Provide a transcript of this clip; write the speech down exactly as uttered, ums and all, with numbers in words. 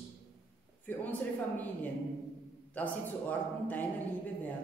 Für unsere Familien, dass sie zu Orten deiner Liebe werden.